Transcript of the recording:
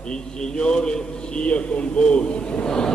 Il Signore sia con voi.